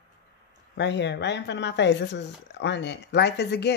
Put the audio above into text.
Right here, right in front of my face. This was on it. Life is a gift.